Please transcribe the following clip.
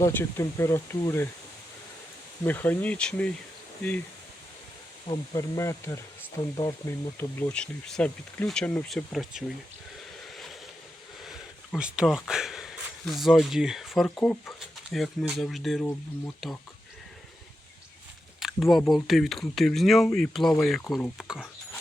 Датчик температури механічний і амперметр стандартний мотоблочний. Все підключено, все працює. Ось так. Ззаді фаркоп, як ми завжди робимо так. Два болти відкрутив, зняв, і плаває коробка.